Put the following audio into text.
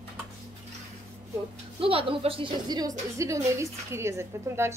Вот. Ну ладно, мы пошли сейчас зеленые листики резать, потом дальше.